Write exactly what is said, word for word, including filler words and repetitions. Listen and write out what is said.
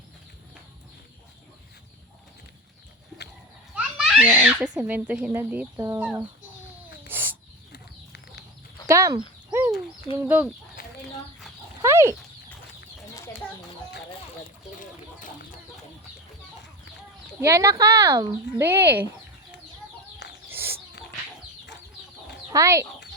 Yan, sasementohin na dito. Shh! Come! Ay, yung dog. Hi! Yana, come! B! Shh! Hi!